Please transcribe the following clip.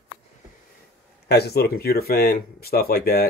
Has this little computer fan, stuff like that.